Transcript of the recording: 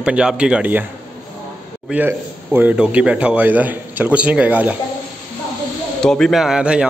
पंजाब की गाड़ी है। अभी ये डॉगी बैठा हुआ है इधर, चल कुछ नहीं कहेगा, आजा। तो अभी मैं आया था यहाँ।